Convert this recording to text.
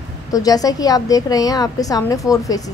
तो जैसा कि आप देख रहे हैं आपके सामने 4 फेसेस।